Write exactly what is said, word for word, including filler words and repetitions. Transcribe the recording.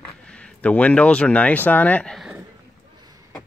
The windows are nice on it.